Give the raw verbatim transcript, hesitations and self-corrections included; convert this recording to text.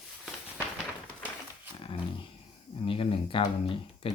อันนี้ อันนี้ก็หนึ่งเก้าตรงนี้ก็